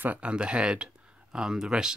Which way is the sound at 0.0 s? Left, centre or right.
Centre.